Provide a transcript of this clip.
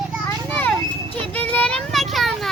Anne, kedilerin mekanı.